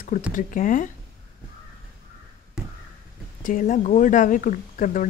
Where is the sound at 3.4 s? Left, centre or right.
Left.